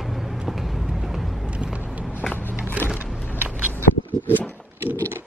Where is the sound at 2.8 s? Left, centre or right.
Right.